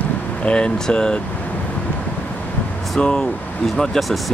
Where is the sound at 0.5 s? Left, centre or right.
Centre.